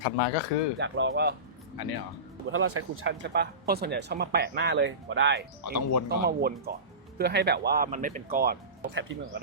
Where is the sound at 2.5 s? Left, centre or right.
Right.